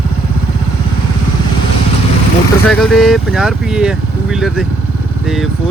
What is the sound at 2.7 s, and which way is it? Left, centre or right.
Speech, centre.